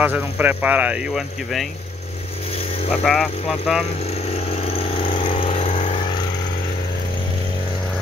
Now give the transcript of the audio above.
Fazendo um preparo aí o ano que vem para estar plantando.